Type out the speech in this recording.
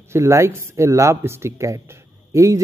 She likes a love stick cat. এই যে।